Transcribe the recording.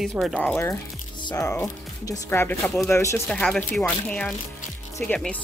These were $1, so I just grabbed a couple of those just to have a few on hand to get me